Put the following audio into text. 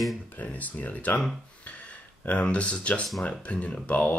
The plane is nearly done. This is just my opinion about